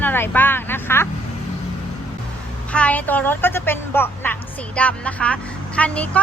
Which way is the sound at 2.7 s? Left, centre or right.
Centre.